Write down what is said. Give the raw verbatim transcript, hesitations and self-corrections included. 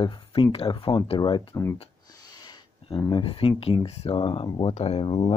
I think I found the right and, and my thinking, so what I